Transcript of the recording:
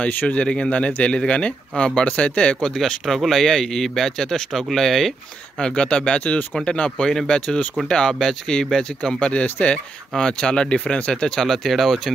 Issue జరిగిందనేది తెలియదు. కానీ బర్డ్స్ అయితే కొద్దిగా స్ట్రగుల్ అయ్యాయి. ఈ బ్యాచ్ అయితే స్ట్రగుల్ అయ్యాయి. గత బ్యాచ్ చూసుకుంటే, నా పోయిన బ్యాచ్ చూసుకుంటే ఆ బ్యాచ్కి ఈ బ్యాచ్కి కంపేర్ చేస్తే చాలా డిఫరెన్స్ అయితే చాలా తేడా వచ్చింది.